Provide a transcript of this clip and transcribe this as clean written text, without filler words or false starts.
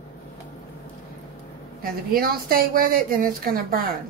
Because if you don't stay with it, then it's going to burn.